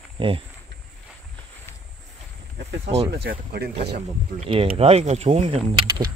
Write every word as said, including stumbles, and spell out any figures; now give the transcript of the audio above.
예. 옆에 서시면 제가 거리는 다시 한번 불러. 예, 라이가 좋으면 뭐.